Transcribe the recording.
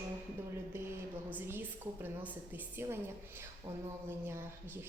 До людей, благу звістку, приносити зцілення, оновлення в їх.